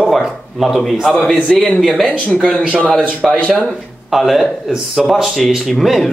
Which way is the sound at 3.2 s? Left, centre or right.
Centre.